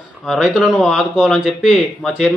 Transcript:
రైతులను ఆదుకోవాలని చెప్పి మా చైర్మన్.